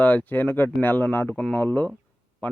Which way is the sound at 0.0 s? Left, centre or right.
Left.